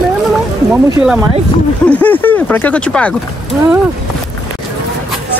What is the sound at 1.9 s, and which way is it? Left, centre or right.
Speech, centre.